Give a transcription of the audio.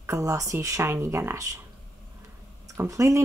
Glossy, shiny ganache. It's completely